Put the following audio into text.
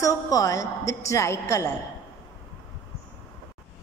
Called the tricolor.